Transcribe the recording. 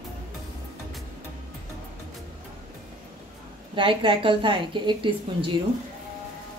રાઈ ક્રેકલ થાય કે 1 ટીસ્પૂન જીરું.